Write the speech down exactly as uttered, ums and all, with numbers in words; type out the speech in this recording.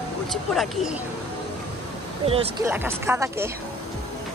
Cuchi por aquí. Pero es que la cascada, ¿qué?